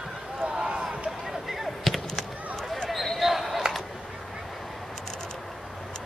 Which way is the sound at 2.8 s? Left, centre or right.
Centre.